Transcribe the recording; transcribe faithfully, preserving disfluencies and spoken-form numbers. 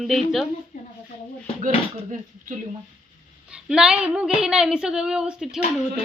द्यायचं. गरम कर दे चुली मग. नाही, मुगेही नाही, मी सगळं व्यवस्थित ठेवलं होतं.